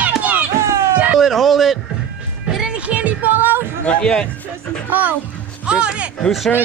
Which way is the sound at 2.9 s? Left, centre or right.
Right.